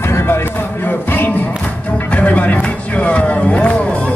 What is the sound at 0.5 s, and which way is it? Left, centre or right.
Music, left.